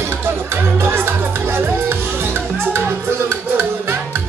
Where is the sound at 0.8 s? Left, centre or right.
Right.